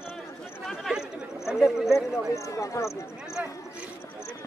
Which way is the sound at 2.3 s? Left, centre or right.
Left.